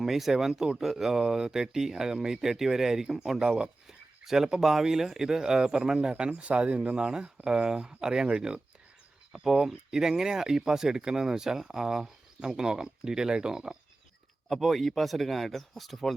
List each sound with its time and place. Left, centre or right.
0.0 s speech: centre
6.3 s speech: right
14.5 s speech: centre